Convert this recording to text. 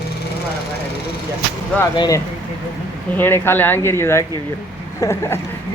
અમારા પાસે રૂપિયા જો આ ગણે, એણે ખાલી આંગેરીયું રાખી ગયું.